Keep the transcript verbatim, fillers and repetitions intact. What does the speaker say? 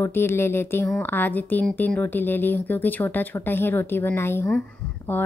रोटी ले लेती हूँ। आज तीन तीन रोटी ले ली हूँ क्योंकि छोटा छोटा ही रोटी बनाई हूँ। और।